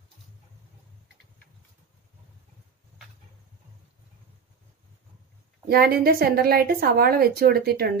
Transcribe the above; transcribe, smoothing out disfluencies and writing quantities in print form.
ഞാനിതിന്റെ സെന്ററിലായിട്ട് സവാള വെച്ച് കൊടുത്തിട്ടുണ്ട്.